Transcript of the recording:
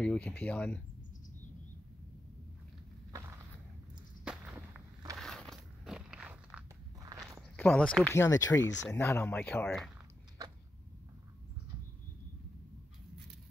We can pee on. Come on, let's go pee on the trees and not on my car.